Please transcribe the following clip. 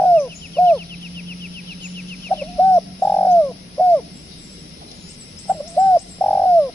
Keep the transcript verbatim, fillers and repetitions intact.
(no speech)